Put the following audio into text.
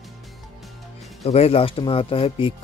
तो guys last में आता है पीक।